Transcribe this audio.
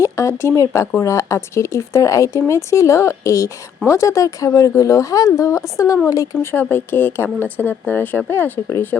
আর ডিমের পাকোড়া। আজকের ইফতার আইটেমে ছিল এই মজাদার খাবারগুলো। হ্যালো, আসসালামু আলাইকুম সবাইকে, কেমন আছেন আপনারা সবাই? আশা করি সবাই।